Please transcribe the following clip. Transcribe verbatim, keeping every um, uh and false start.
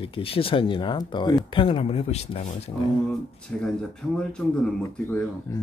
이렇게 시선이나 또 평을 한번 해보신다면 생각해요. 어, 제가 이제 평할 정도는 못 뛰고요. 음.